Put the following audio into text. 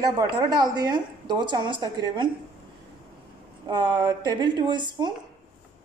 Butter डाल दिए 2 चम्मच तकरीबन, table 2 spoon.